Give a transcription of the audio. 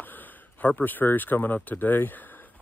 Harper's Ferry's coming up today.